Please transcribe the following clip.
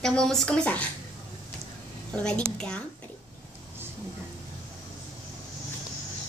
Então vamos começar. Ela vai ligar. Peraí.